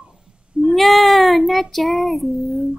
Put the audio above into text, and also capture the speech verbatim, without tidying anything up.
No, not Jasmine.